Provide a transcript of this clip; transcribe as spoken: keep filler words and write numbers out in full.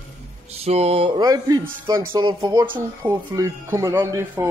So, right peeps, thanks a lot for watching. Hopefully it come in handy for